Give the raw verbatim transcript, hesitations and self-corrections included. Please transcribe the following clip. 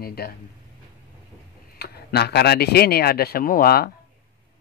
Dan nah, karena di sini ada semua.